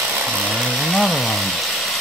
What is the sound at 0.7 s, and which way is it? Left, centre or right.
Chainsaw, centre.